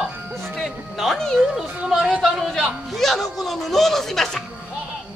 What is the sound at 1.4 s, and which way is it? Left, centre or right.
Speech, centre.